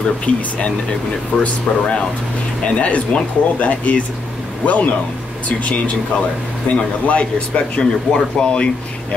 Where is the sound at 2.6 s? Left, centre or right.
Left.